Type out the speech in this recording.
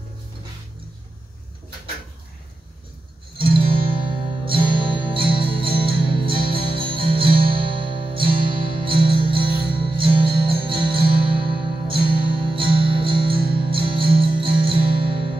(no speech)